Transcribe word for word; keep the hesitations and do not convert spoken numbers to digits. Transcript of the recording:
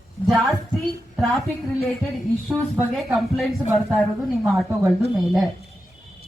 ಜಾಸ್ತಿ traffic related issues ಬಗ್ಗೆ complaints ಬರ್ತಾ ಇರೋದು ನಿಮ್ಮ ಆಟೋಗಳದ್ದು ಮೇಲೆ.